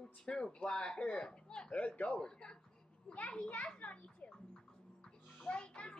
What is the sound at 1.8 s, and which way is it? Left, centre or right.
Speech, left.